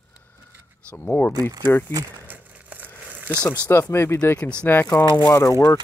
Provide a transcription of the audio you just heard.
Some more beef jerky. Just some stuff maybe they can snack on while they're working.